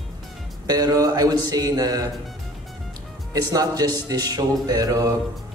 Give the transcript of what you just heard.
Pero I would say na it's not just this show, pero